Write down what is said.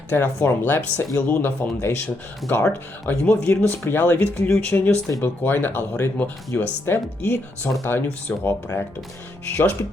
Terraform Labs і Luna Foundation Guard, ймовірно, сприяли відключенню стейблкоїна алгоритму UST і згортанню всього проекту. Що ж,